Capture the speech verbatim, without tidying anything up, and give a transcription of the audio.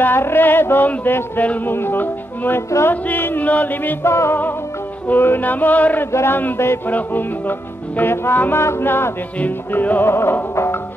La redondez del mundo nuestro signo limitó, un amor grande y profundo que jamás nadie sintió.